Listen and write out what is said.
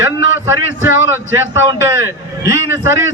ఎన్నో సర్వీస్ సేవలు చేస్తా ఉంటే ఈయన సర్వీస్.